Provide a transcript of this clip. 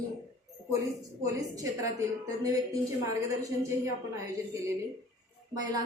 Police क्षेत्रातील तज्ज्ञ व्यक्तींचे मार्गदर्शनचेही आपण आयोजन केलेले. महिला.